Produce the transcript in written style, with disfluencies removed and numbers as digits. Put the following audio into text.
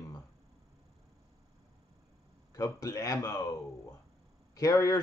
Kablamo. Carrier